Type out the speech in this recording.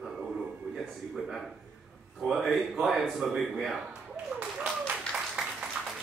Là lâu rồi của nhạc sĩ Quỳnh Anh. Thuở ấy có em, xin mời quý vị cùng nghe.